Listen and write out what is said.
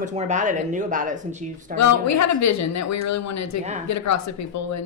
Much more about it and knew about it since you started. Well, we had a vision that we really wanted to get across to people.